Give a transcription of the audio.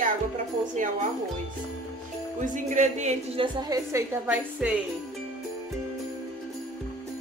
Água para cozinhar o arroz. Os ingredientes dessa receita vai ser